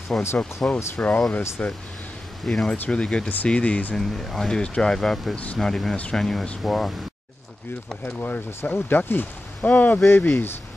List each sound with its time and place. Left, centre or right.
0.1 s speech: centre
2.4 s speech: centre
4.0 s speech: centre
5.3 s speech: centre
5.6 s speech: centre
8.0 s speech: left